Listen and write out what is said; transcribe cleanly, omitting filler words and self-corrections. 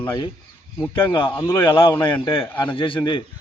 ఉన్నాయి. ముఖ్యంగా అందులో ఎలా ఉన్నాయంటే ఆయన చేసింది.